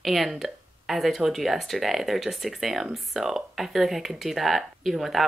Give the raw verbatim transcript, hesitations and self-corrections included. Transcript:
And as I told you yesterday, they're just exams, so I feel like I could do that even without.